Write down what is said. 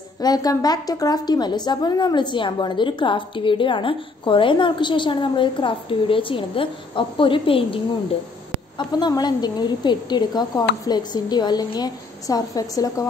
Welcome back to Crafty Mallus. അപ്പോൾ നമ്മൾ ചെയ്യാൻ പോണത് ഒരു ക്രാഫ്റ്റ് വീഡിയോ ആണ്. കുറേ നാൾക്ക് ശേഷമാണ് നമ്മളൊരു ക്രാഫ്റ്റ് വീഡിയോ ചെയ്യുന്നത്. ഒപ്പം ഒരു പെയിൻറ്റിങ്ങും ഉണ്ട്. അപ്പോൾ നമ്മൾ എന്തെങ്കിലും ഒരു പെട്ടി എടുക്കുക, കോൺഫ്ലേക്സിന്റെയോ അല്ലെങ്കിൽ സർഫെക്സിലൊക്കെ.